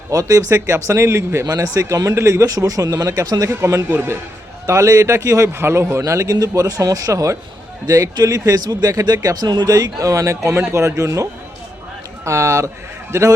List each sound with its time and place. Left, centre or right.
0.1 s a man's voice: right